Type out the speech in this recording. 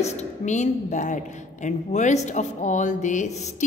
Mean bad, and worst of all, they steal.